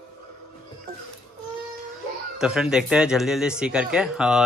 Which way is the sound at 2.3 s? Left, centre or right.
Centre.